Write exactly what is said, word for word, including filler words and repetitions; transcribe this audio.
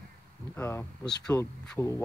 Uh, was filled full of